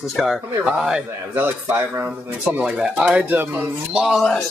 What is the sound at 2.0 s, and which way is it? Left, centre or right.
Speech, right.